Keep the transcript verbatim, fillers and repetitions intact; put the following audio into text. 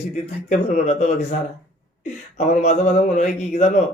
বেশি দিন থাকতে পারবো না তোমাকে ছাড়া। আমার মাঝে মাঝে মনে হয় কি জানো?